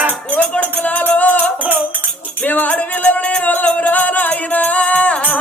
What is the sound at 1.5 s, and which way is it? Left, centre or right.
Music, right.